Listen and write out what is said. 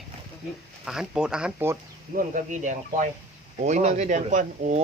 อาหารโปรด อาหารโปรด นวลกับอีแดงปล่อย โอ้ย นวลกับอีแดงปล่อย โอ้